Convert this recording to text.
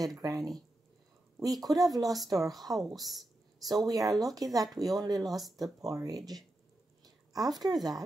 Said Granny. We could have lost our house, so we are lucky that we only lost the porridge. After that,